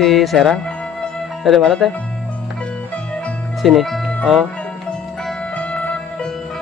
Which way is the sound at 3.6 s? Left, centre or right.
Centre.